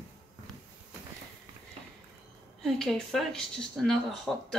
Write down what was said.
Okay folks, just another hot